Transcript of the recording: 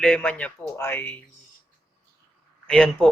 Problema niya po ay, ayan po.